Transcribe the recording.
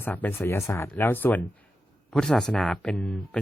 ศาสตร์เป็นไสยศาสตร์ แล้วส่วน พุทธศาสนาเป็น